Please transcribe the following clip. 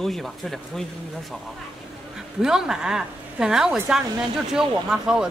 东西吧，这两个东西是不是有点少啊？不用买，本来我家里面就只有我妈和我。